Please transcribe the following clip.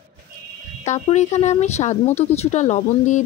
তারপর এখানে আমি স্বাদ মতো কিছুটা লবণ দিয়ে